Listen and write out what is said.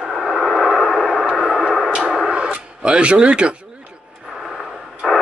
Ouais, Jean-Luc.